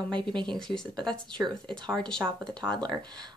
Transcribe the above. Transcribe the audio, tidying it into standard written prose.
Might be making excuses, but that's the truth. It's hard to shop with a toddler.